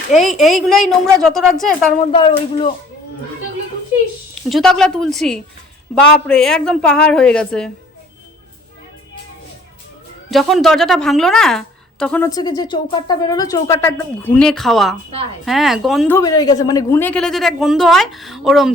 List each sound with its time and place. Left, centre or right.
0.1 s a woman's voice: centre
2.1 s speech: left
4.4 s a woman's voice: centre
10.3 s a woman's voice: centre
16.1 s a woman's voice: centre